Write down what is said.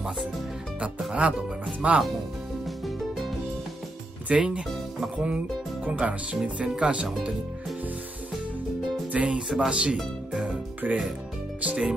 マンスだったかなと思います。まあもう全員ね、まあ、今回の清水戦に関しては本当に全員素晴らしい、プレーしてい